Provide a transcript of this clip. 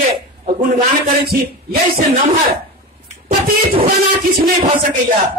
गुणगान करै छी। यही से नमहर पतित होना किछु नहीं भऽ सकैया।